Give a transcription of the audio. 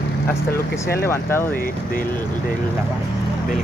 Hasta lo que se ha levantado del